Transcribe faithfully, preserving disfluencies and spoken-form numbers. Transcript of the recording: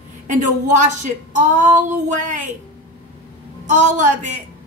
and to wash it all away. All of it.